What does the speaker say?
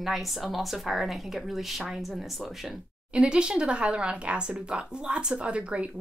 Nice emulsifier, and I think it really shines in this lotion. In addition to the hyaluronic acid, we've got lots of other great